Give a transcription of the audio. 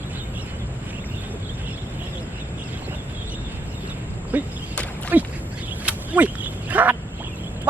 เฮ้ย เฮ้ย อุ้ย ขาด